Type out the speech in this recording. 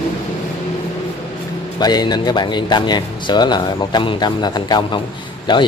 Bởi vậy nên các bạn yên tâm nha, sửa là 100% là thành công. Không đó.